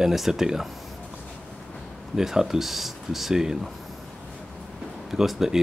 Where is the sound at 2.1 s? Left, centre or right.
Centre.